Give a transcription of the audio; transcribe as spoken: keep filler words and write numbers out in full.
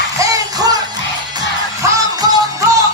앵콜 한 번 더.